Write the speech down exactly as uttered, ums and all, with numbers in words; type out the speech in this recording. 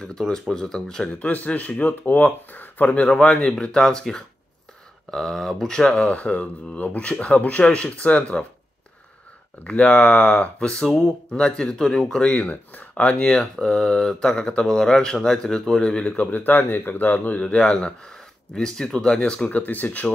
Которые используют англичане. То есть речь идет о формировании британских обуча... обуч... обучающих центров для вэ эс у на территории Украины, а не э, так, как это было раньше, на территории Великобритании, когда, ну, реально вести туда несколько тысяч человек.